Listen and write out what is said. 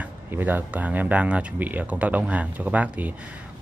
Thì bây giờ cửa hàng em đang chuẩn bị công tác đóng hàng cho các bác. Thì.